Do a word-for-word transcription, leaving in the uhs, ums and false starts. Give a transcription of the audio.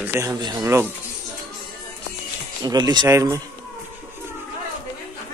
चलते हैं अभी हम लोग गली साइड में।